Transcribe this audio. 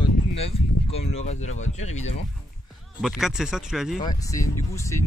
Toute neuve, comme le reste de la voiture évidemment. Boîte 4, c'est ça, tu l'as dit? Ouais, du coup c'est une